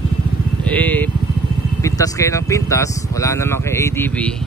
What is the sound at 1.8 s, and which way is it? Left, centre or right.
Speech, centre.